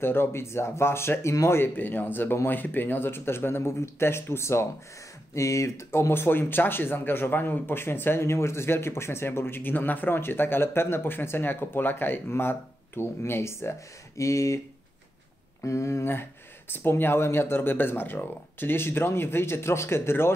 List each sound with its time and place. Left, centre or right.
0.0 s speech: left
15.6 s speech: left